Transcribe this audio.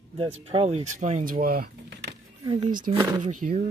That probably explains why. What are these doing over here?